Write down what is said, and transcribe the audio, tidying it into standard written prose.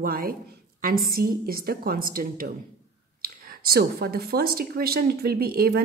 Y, and C is the constant term. So for the first equation, it will be a1